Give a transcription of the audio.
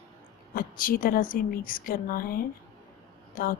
अच्छी तरह से मिक्स करना है। ताकि।